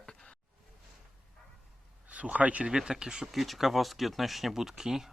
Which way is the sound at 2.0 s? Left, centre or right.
Right.